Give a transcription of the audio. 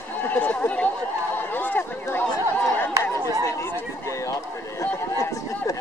It is tough when you're like young guy. I guess they needed the day off today.